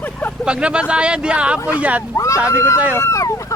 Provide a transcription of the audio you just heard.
Pag nabasa yan, di aapoy yan. Sabi ko sa'yo.